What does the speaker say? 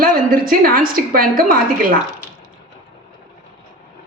நல்லா வெந்துருச்சு. நான்ஸ்டிக் பேனுக்கு மாற்றிக்கலாம்.